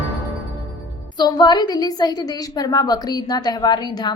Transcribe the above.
સોમવારે દિલ્હી સહિત દેશભરમાં બકરી ઈદના તહેવારની ધામ.